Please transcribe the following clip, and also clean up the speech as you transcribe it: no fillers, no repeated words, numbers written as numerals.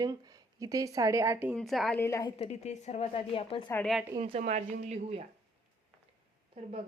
इथे 8.5 इंच आलेलं आहे, तर इथे सर्वात आधी आपण 8.5 इंच मार्जिन लिहूया. तर बघा.